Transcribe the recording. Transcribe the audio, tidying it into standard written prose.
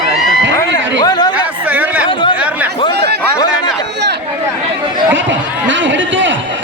ನಾವು ಹೊಡಿತು.